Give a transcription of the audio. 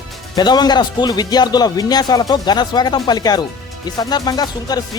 Peddavangara school విద్యార్థుల విన్యాసాలతో ఘన స్వాగతం పలికారు. ఈ సందర్భంగా సుంకరి శ్రీ.